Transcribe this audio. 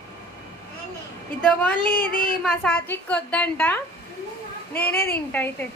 ఇదో ఓన్లీ ఇది మా సాత్విక్ వద్దంట, నేనే తింటా అయితే.